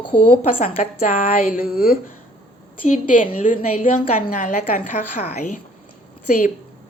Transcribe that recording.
คุปพระสังกัจจายน์หรือ ที่เด่นในเรื่องการงานและการค้าขาย 10.